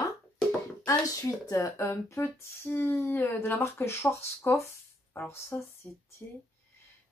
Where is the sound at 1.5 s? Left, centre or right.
Left.